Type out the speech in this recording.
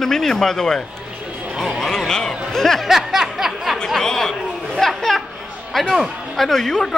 Condominium, by the way? Oh, I don't know. Probably gone. I know you were.